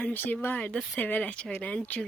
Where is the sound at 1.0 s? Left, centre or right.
Left.